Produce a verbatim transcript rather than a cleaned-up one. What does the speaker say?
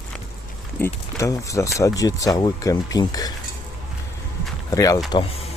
I to w zasadzie cały kemping Rialto.